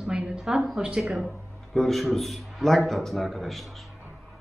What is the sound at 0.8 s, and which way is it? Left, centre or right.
Speech, centre.